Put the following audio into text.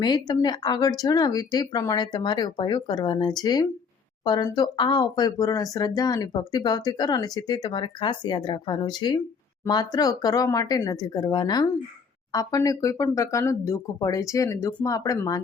મેં તમને આગળ જણાવ્યું તે પ્રમાણે તમારે ઉપાયો કરવાના છે, પરંતુ આ ઉપાય પૂર્ણ શ્રદ્ધા અને ભક્તિભાવથી કરવાના છે તે તમારે ખાસ યાદ રાખવાનું છે. માત્ર કરવા માટે નથી કરવાના. આપણને કોઈ પણ પ્રકારનું દુઃખ પડે છે અને દુઃખમાં આપણે માન